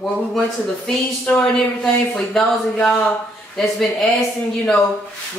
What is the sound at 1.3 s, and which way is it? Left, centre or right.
Speech, left.